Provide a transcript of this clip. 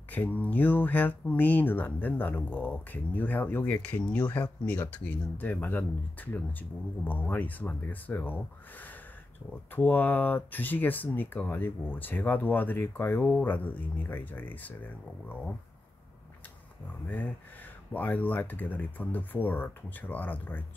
Can you help me는 안 된다는 거. Can you help, 여기에 can you help me 같은 게 있는데 맞았는지 틀렸는지 모르고 멍하니 있으면 안 되겠어요. 도와주시겠습니까가 아니고 제가 도와드릴까요? 라는 의미가 이 자리에 있어야 되는 거고요. 그 다음에 뭐 I'd like to get a refund for 통째로 알아두라 했죠.